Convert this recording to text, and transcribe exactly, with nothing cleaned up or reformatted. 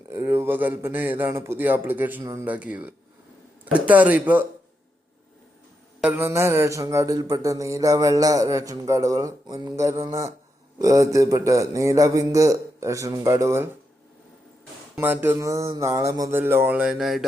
രൂപകൽപ്പന ചെയ്താണ് പുതിയ ആപ്ലിക്കേഷൻ ഉണ്ടാക്കിയത്. അടുത്ത അറിയിപ്പ്, മുൻഗണന റേഷൻ കാർഡിൽപ്പെട്ട നീല, വെള്ള റേഷൻ കാർഡുകൾ, മുൻഗണന വിഭാഗത്തിൽപ്പെട്ട നീല, പിങ്ക് റേഷൻ കാർഡുകൾ മാറ്റുന്നത് നാളെ മുതൽ ഓൺലൈനായിട്ട്.